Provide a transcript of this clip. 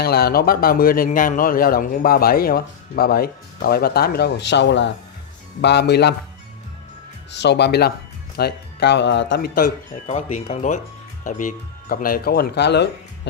Là nó bắt 30 nên ngang nó dao động cũng 37 nha bác, 37, 37, 38 gì đó, còn sâu là 35, sâu 35. Đấy, cao là 84. Đấy, các bác tiện cân đối, tại vì cặp này cấu hình khá lớn.